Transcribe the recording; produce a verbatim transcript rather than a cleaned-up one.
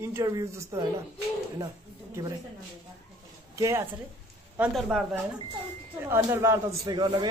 Interview जस्तो होइन होइन के अरे के आछ अरे अन्तर्वार्ता होइन, अन्तर्वार्ता जस्तै गर्न गएँ।